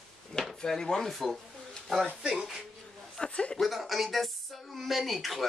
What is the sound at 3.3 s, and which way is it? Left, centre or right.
Speech, left.